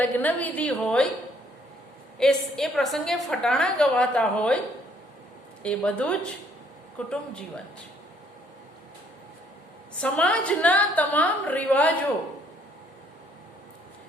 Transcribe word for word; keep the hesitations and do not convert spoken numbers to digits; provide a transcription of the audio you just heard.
લગ્ન વિધિ હોય, એ એ પ્રસંગે ફટાણા ગવાતા હોય, એ બધું જ કુટુંબ જીવન છે. સમાજના તમામ રિવાજો.